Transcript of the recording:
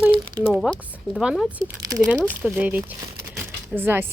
Новакс 12,99. За.